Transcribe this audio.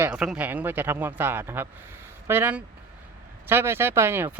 กะออกทั้งแผงเพื่อจะทำความสะอาดนะครับ เพราะฉะนั้น ใช้ไปใช้ไปเนี่ย